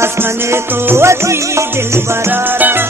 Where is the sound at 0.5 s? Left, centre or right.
Right.